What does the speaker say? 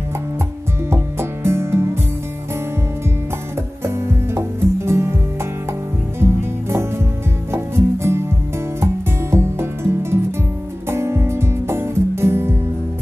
(no speech)